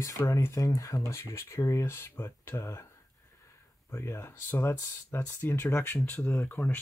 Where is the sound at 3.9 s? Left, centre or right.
Left.